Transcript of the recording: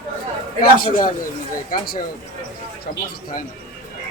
এটা কাঁচা দেওয়া যাবে না ভাই, কাঁচা সব মাছ খায় না।